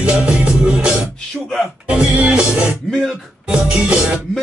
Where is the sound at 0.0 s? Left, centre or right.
Centre.